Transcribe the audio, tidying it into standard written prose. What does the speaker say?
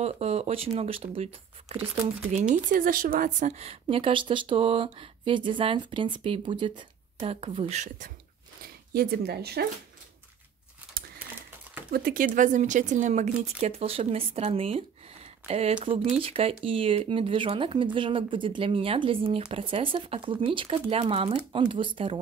Очень много что будет крестом в две нити зашиваться. Мне кажется, что весь дизайн, в принципе, и будет так вышит. Едем дальше. Вот такие два замечательные магнитики от волшебной страны. Клубничка и медвежонок. Медвежонок будет для меня, для зимних процессов, а клубничка для мамы. Он двусторонний.